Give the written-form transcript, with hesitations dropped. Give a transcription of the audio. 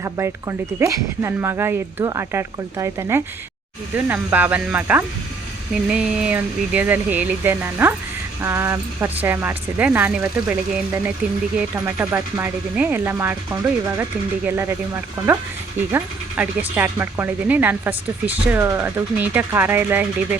ಹಬ್ಬ ಇಟ್ಕೊಂಡಿದ್ದೀವಿ. ನನ್ನ ಮಗ ಎದ್ದು ಆಟ ಆಡ್ಕೊಳ್ತಾ ಇದ್ದಾನೆ. ಇದು ನಮ್ಮ ಭಾವನ ಮಗ. ನಿನ್ನೆ ಒಂದು ವಿಡಿಯೋದಲ್ಲಿ ಹೇಳಿದ್ದೆ ನಾನು, ಪರಿಚಯ ಮಾಡಿಸಿದ್ದೆ. ನಾನಿವತ್ತು ಬೆಳಗ್ಗೆಯಿಂದನೇ ತಿಂಡಿಗೆ ಟೊಮೆಟೊ ಬಾತ್ ಮಾಡಿದ್ದೀನಿ. ಎಲ್ಲ ಮಾಡಿಕೊಂಡು ಇವಾಗ ತಿಂಡಿಗೆಲ್ಲ ರೆಡಿ ಮಾಡಿಕೊಂಡು ಈಗ ಅಡುಗೆ ಸ್ಟಾರ್ಟ್ ಮಾಡ್ಕೊಂಡಿದ್ದೀನಿ. ನಾನು ಫಸ್ಟು ಫಿಶ್ ಅದು ನೀಟಾಗಿ ಖಾರ ಎಲ್ಲ ಹಿಡಿಬೇಕು.